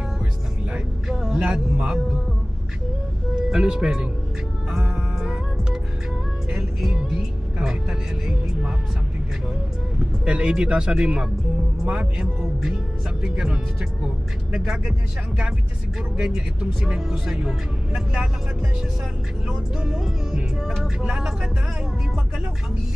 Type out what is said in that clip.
Viewers ng live. Lad Mob. Ano yung spelling? Lad, capital LAD, Mob, something ganon. LAD, tapos ano yung mob? Mob, MOB, something ganon. Check ko. Nagaganyan siya. Ang gamit niya siguro ganyan. Itong sinend ko sa'yo. Naglalakad lang siya sa London, no? Naglalakad ha, hindi magalaw. Ang